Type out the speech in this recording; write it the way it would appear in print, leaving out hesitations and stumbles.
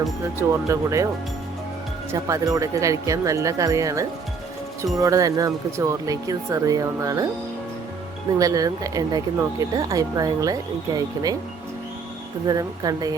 നമുക്ക് ചോറിന്റെ കൂടെയോ ചപ്പാത്തിയുടെ കൂടെയൊക്കെ കഴിക്കാൻ നല്ല കറിയാണ്. ചൂടോടെ തന്നെ നമുക്ക് ചോറിലേക്ക് ഇത് സെർവ് ചെയ്യാവുന്നതാണ്. നിങ്ങളെല്ലാവരും ഉണ്ടാക്കി നോക്കിയിട്ട് അഭിപ്രായങ്ങൾ എനിക്ക് അയക്കണേ. ഇതുതരം കണ്ട.